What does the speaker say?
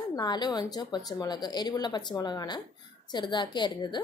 4-5 പച്ചമുളക്, എരിവുള്ള പച്ചമുളകാണ് ചെറുതാക്കി അരിഞ്ഞത്.